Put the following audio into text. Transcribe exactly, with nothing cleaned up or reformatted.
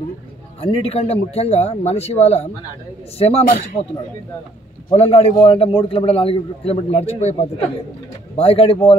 అన్నిటికంటే ముఖ్యంగా మనిషి వాళ్ళ శ్రమ మర్చిపోతున్నాడు. పొలం కాడికి పోవాలంటే మూడు కిలోమీటర్లు నాలుగు కిలోమీటర్లు నడిచిపోయే పద్ధతి లేదు. బావి కాడికి పోవాలంటే.